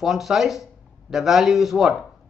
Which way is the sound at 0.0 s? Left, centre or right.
Centre.